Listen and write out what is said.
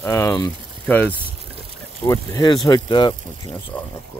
Because with his hooked up, which that's on real quick.